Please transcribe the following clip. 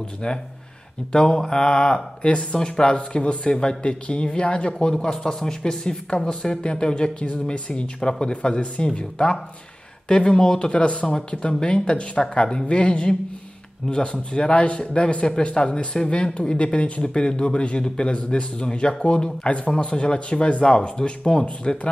Né? Então, esses são os prazos que você vai ter que enviar de acordo com a situação específica. Você tem até o dia 15 do mês seguinte para poder fazer esse envio, tá? Teve uma outra alteração aqui também, está destacada em verde, nos assuntos gerais, deve ser prestado nesse evento, independente do período abrangido pelas decisões de acordo, as informações relativas aos dois pontos, letra